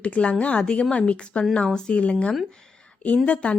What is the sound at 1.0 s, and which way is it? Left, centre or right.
Speech, left.